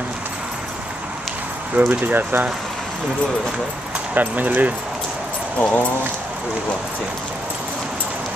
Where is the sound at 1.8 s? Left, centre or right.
Right.